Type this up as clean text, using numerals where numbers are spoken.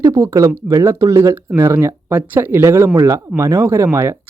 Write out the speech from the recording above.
പൂക്കളും വെള്ളത്തുള്ളികൾ നിറഞ്ഞ പച്ച ഇലകളുമുള്ള മനോഹരമായ